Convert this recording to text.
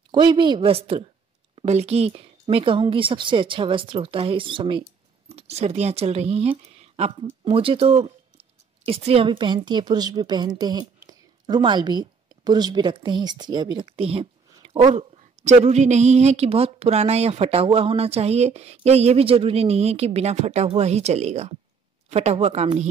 कोई भी वस्त्र, बल्कि मैं कहूँगी सबसे अच्छा वस्त्र होता है। इस समय सर्दियाँ चल रही हैं, आप मोजे तो स्त्रियाँ भी पहनती हैं, पुरुष भी पहनते हैं, रुमाल भी पुरुष भी रखते हैं, स्त्रियाँ भी रखती हैं। और ज़रूरी नहीं है कि बहुत पुराना या फटा हुआ होना चाहिए, या ये भी ज़रूरी नहीं है कि बिना फटा हुआ ही चलेगा, फटा हुआ काम नहीं।